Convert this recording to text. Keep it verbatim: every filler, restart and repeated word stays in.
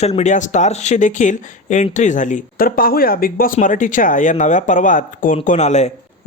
Media स्टार्सची देखील entry झाली. तर पाहूया बिग बॉस मराठीच्या या नव्या पर्वात कोण कोण आलंय.